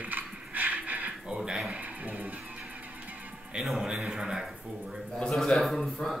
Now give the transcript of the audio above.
Oh, damn. Ooh. Ain't no one in here trying to act a fool, right? What's up with that? From the front.